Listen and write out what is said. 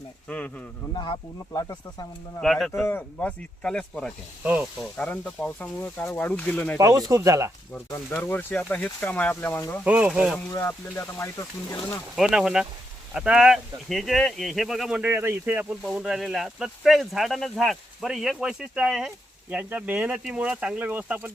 नाही. हम्म, हम्म, हम्म. म्हणून हा पूर्ण प्लॉटच तसा म्हणलं ना. प्लॉटच. नाही तर बस इतकाल्याच पराठे आहे. हो हो कारण तर पावसामुळे काय वाढूच दिलं नाही त्याले. पाऊस खूप झाला. बरोबर, पण दरवर्षी आता हेच काम आहे आपल्या मागं. हो हो त्याच्यामुळे आपल्याला आता माहीतच होऊन गेलं ना. हो ना, हो ना. आता हे बघा मंडळी, आता इथे आपण पाहून राहिलेले आहात प्रत्येक झाडानं झाड. बरं, एक वैशिष्ट्य आहे, यांच्या मेहनतीमुळं चांगलं व्यवस्थापन.